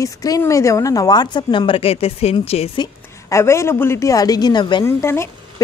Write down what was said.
ఈ స్క్రీన్ మీద ఉన్న నా వాట్సాప్ నెంబర్కి అయితే సెండ్ చేసి అవైలబిలిటీ అడిగిన వెంటనే.